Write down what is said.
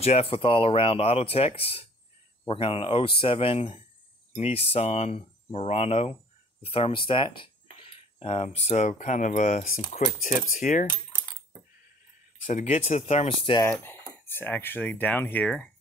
Jeff with All Around Autotex, working on an 07 Nissan Murano, the thermostat. So kind of some quick tips here. So to get to the thermostat, it's actually down here.